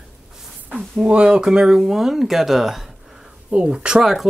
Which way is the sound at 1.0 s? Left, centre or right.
Right.